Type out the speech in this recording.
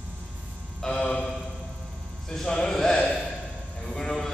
Since y'all know that, and we went over.